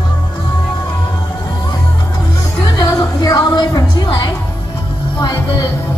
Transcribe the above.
Facundo's here all the way from Chile. Why the